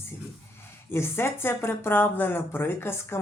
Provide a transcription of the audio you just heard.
І все це приправлено приказками.